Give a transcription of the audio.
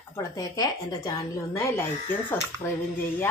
അപ്പോഴത്തേക്ക് എന്റെ ചാനലൊന്ന് ലൈക്കും സബ്സ്ക്രൈബും ചെയ്യുക.